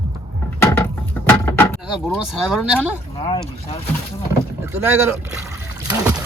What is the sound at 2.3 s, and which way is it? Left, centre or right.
Speech, centre.